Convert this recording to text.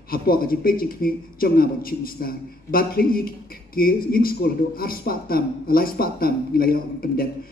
Hapoh ka jingpeit jingkhmih jong nga bad Chief Minister. Bad phi i ki ïing skul haduh 200 tam, 300 tam ngi la ïoh ban pyndep.